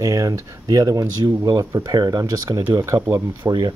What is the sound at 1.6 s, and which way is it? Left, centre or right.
Speech, right.